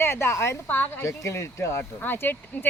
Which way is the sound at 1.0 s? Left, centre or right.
Left.